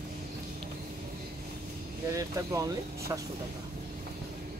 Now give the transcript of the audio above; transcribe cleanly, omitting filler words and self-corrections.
এর রেট থাকবে অনলি 700 টাকা।